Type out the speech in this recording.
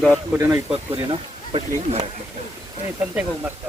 10 ಕುರಿನೋ 20 ಕುರಿನೋ ಪಟ್ಲಿಗೆ ಮಾರಕ್ಕೆ ಬರ್ತಾರೆ. ಸಂತೆಗೆ ಹೋಗಿ ಮಾರ್ತಾರೆ.